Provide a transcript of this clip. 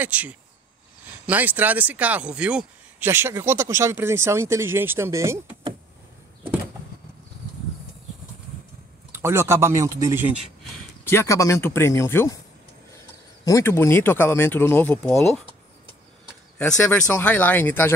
Na estrada esse carro, viu? Já chega, conta com chave presencial inteligente também. Olha o acabamento dele, gente. Que acabamento premium, viu? Muito bonito o acabamento do novo Polo. Essa é a versão Highline, tá? Já